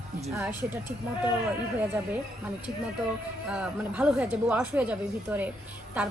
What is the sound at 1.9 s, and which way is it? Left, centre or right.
Speech, centre.